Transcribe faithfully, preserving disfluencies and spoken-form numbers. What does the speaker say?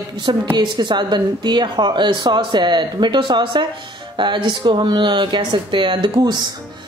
किस्म की इसके साथ बनती है। सॉस है, टोमेटो सॉस है, जिसको हम कह सकते हैं दकूस।